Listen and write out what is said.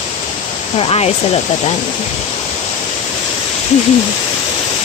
Her eyes are at the end.